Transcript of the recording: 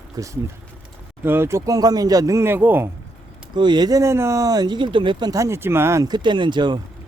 그렇습니다. 조금 가면 이제 능내고, 그 예전에는 이 길도 몇 번 다녔지만 그때는 저